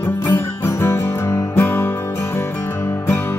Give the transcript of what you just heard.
(no speech)